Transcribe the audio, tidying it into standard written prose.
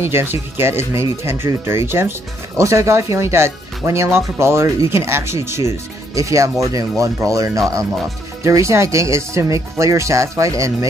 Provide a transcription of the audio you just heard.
Gems you could get is maybe 10 through 30 gems. Also, I got a feeling that when you unlock a brawler, you can actually choose if you have more than one brawler not unlocked. The reason I think is to make players satisfied and make